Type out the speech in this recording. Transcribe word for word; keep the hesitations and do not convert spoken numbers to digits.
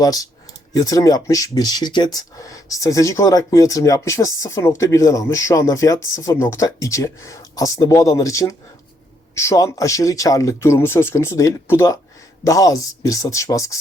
Yatırım yapmış bir şirket. Stratejik olarak bu yatırım yapmış ve sıfır nokta birden almış. Şu anda fiyat sıfır nokta iki. Aslında bu adamlar için şu an aşırı karlılık durumu söz konusu değil. Bu da daha az bir satış baskısı.